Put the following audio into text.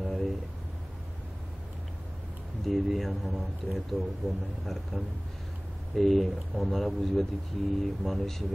Diyé de yián hono héto uggwá nai. Arekkán ei onora buziba de ki manúic íba.